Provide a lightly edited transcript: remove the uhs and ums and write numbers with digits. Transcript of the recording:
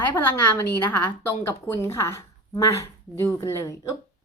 ให้พลังงานวันนี้นะคะ ตรงกับคุณค่ะ มาดูกันเลยอึ๊บ